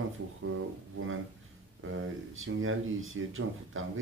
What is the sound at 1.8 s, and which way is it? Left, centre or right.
A man's voice, right.